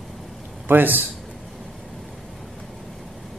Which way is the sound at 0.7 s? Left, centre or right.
Right.